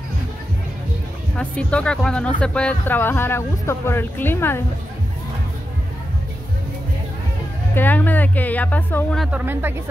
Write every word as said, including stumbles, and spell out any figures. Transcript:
Así toca cuando no se puede trabajar a gusto por el clima. Créanme de que ya pasó una tormenta quizás.